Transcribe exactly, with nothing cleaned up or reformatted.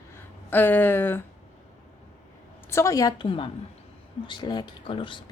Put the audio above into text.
Yy, co ja tu mam? Myślę, jaki kolor sobie.